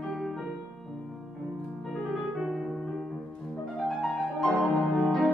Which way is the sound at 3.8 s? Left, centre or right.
Centre.